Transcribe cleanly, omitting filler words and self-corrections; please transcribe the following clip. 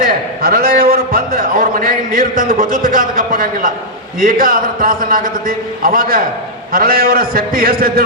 ಹರಳೆಯವರು ಬಂದು ಅವ್ರ ಮನ್ಯಾಗ ನೀರು ತಂದು ಗೊಜ್ಜುತಕ ಅದು ಗಪ್ಪಾಗಂಗಿಲ್ಲ. ಈಗ ಅದ್ರ ತ್ರಾಸನ್ನಾಗತೈತಿ. ಅವಾಗ ಹರಳೆಯವರ ಶಕ್ತಿ ಎಷ್ಟೈತಿ.